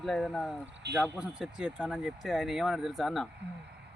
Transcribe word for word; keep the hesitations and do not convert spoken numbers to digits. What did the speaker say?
ఇట్లా ఏదైనా జాబ్ కోసం సెర్చ్ చేస్తానని చెప్తే ఆయన ఏమన్నాడు తెలుసా అన్న?